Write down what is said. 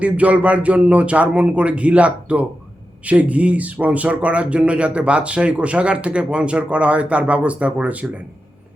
জ্বলবার জন্য 4 মণ করে ঘি লাগতো, সে ঘি স্পন্সর করার জন্য যাতে বাদশাহী কোষাগার থেকে স্পন্সর করা হয় তার ব্যবস্থা করেছিলেন।